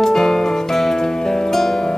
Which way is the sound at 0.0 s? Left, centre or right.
Centre.